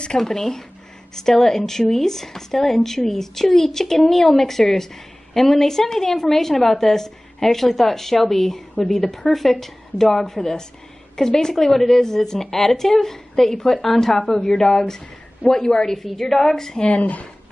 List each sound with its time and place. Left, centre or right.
0.2 s a woman's voice: centre
16.8 s speech: left